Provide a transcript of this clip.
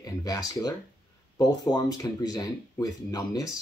And vascular. Both forms can present with numbness.